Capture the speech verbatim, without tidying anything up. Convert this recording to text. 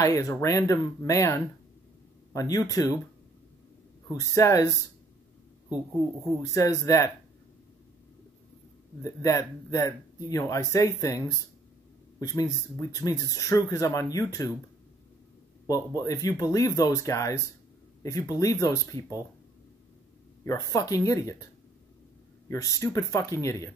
Is a random man on YouTube who says, who, who, who says that, that, that, you know, I say things, which means, which means it's true 'cause I'm on YouTube. Well, well, if you believe those guys, if you believe those people, you're a fucking idiot. You're a stupid fucking idiot.